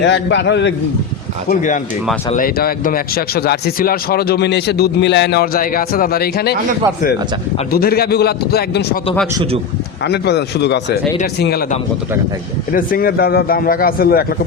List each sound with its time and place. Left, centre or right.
0.0 s a man's voice: left
1.5 s speech: left
7.7 s speech: left
9.3 s a man's voice: right
10.1 s a man's voice: left
12.7 s speech: left